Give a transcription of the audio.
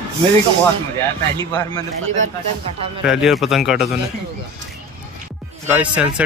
मेरे को बहुत मजा आया, पहली बार मैंने पतंग काटा। पहली बार पतंग काटा तूने। Guys sunset.